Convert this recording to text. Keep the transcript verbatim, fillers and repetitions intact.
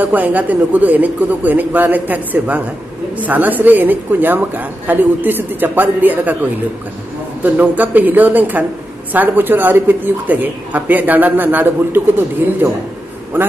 ᱠᱚ ᱮᱸᱜᱟᱛᱮ ᱱᱩᱠᱩ ᱫᱚ ᱮᱱᱮᱡ ᱠᱚᱫᱚ ᱠᱚ ᱮᱱᱮᱡ ᱵᱟᱲᱟ ᱞᱮᱫ ᱛᱟᱦᱮᱸᱫ ᱥᱮ ᱵᱟᱝᱟ? ᱥᱟᱞᱟᱥ ᱨᱮ ᱮᱱᱮᱡ ᱠᱚ ᱧᱟᱢ ᱟᱠᱟᱜᱼᱟ, ᱠᱷᱟᱹᱞᱤ ᱩᱛᱤ ᱥᱩᱛᱤ ᱪᱟᱯᱟᱫ ᱜᱤᱰᱤᱭᱟᱜ ᱞᱮᱠᱟ ᱠᱚ ᱦᱤᱞᱟᱹᱜ ᱠᱟᱱᱟ᱾ ᱛᱚ ᱱᱚᱝᱠᱟ ᱯᱮ ᱦᱤᱞᱟᱹᱣ ᱞᱮᱱᱠᱷᱟᱱ ᱥᱟᱴ ᱵᱚᱪᱷᱚᱨ ᱟᱹᱣᱨᱤ ᱯᱮ ᱛᱤᱭᱩᱜ ᱛᱮᱜᱮ ᱟᱯᱮᱭᱟᱜ ᱰᱟᱸᱰᱟ ᱨᱮᱱᱟᱜ ᱱᱟᱲ ᱵᱩᱞᱴᱩ ᱠᱚᱫᱚ ᱰᱷᱤᱞ ᱡᱚᱝᱟ᱾ ᱚᱱᱟ।